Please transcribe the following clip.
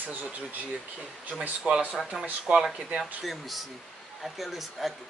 Outro dia aqui, de uma escola, a senhora tem uma escola aqui dentro? Temos sim. Aquela,